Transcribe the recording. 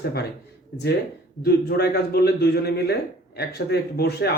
পারে যে জোড়ায় কাজ বললে দুইজনে মিলে একসাথে বসে।